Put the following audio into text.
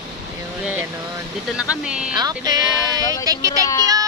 Ayun, ganon. Dito na kami. Okay. Thank you, thank you.